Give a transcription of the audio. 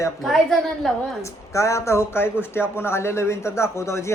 आपलं. काय जणांना व? काय आता हो, काही गोष्टी आपण आल्या नवीन तर दाखवतो जी.